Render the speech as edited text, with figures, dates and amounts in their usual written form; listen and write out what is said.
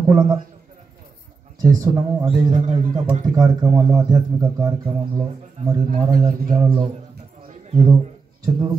అనుకూలంగా చేస్తున్నాము. అదేవిధంగా ఇంకా భక్తి కార్యక్రమాల్లో, ఆధ్యాత్మిక కార్యక్రమంలో మరియు మహారాజు గారి జాడల్లో ఏదో చంద్రుడు.